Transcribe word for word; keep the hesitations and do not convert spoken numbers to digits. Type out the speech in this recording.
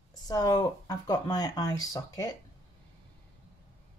So I've got my eye socket.